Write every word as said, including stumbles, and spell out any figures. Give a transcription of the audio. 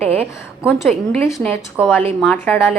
కొంచెం ఇంగ్లీష్ నేర్చుకోవాలి, మాట్లాడాలి.